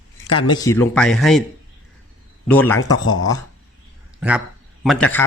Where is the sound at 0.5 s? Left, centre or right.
Centre.